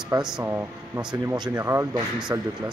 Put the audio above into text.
Se passe en enseignement général dans une salle de classe.